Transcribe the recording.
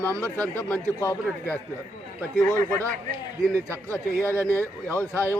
Members అంతా మంచి cooperate చేస్తున్నారు. ప్రతి వాళ్ళు కూడా దీన్ని చక్కగా చేయాలనే వ్యవసాయం.